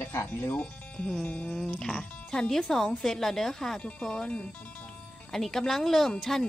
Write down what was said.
จะขาดเร็ว ค่ะ ชั้นที่ 2 เสร็จแล้วเด้อค่ะทุกคน อันนี้กำลังเริ่มชั้น